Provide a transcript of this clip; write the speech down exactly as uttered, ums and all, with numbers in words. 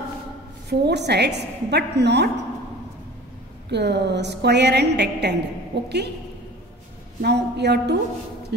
Four sides but not uh, square and rectangle. Okay. Now you have to.